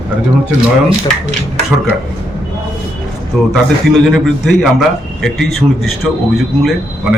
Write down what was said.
আরেকজন হচ্ছে নয়ন সরকার। তো তাদের তিনজনের বিরুদ্ধেই আমরা একটি সুনির্দিষ্ট অভিযোগ মূলে মানে।